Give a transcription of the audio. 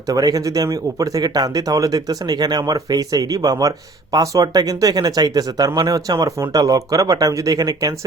পারি। এখানে যদি আমি উপর থেকে টান দিই তাহলে দেখতেছেন এখানে আমার ফেস আইডি বা আমার পাসওয়ার্ডটা কিন্তু এখানে চাইতেছে, তার মানে হচ্ছে আমার ফোনটা লক করা। বাট আমি যদি এখানে ক্যান্সেল